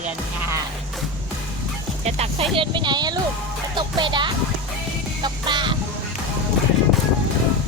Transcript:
อนค่ะ จะตักไส้เดือนไปไหนอะลูกไปตกเป็ดอะ ตกปลา